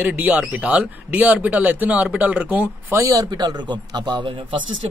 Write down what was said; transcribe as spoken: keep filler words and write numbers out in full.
D orbital. D orbital எத்தனை orbital இருக்கும்? Five orbital இருக்கும். அப்ப அவங்க ஃபர்ஸ்ட் ஸ்டெப்.